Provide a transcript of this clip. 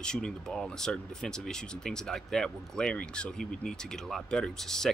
Shooting the ball and certain defensive issues and things like that were glaring, so he would need to get a lot better. He was the